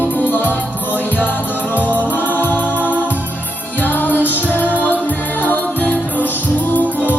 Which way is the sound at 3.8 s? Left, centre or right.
Left.